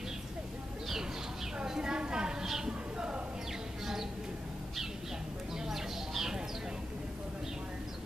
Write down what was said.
Bring your legs back.